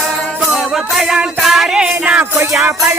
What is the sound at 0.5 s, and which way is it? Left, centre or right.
Music, centre.